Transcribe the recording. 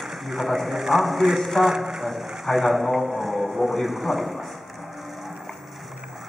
いう形で安定した階段を降りることができます。